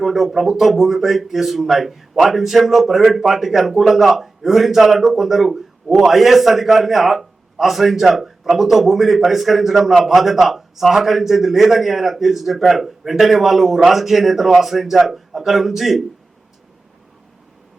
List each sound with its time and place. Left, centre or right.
0.0 s speech: centre